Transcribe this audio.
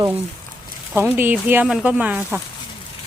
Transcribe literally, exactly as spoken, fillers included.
ลง ของดีเพี้ยมันก็มาค่ะ